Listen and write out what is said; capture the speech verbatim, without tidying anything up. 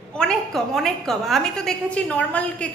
অনেক কম, অনেক কম। আমি তো দেখেছি নর্মাল।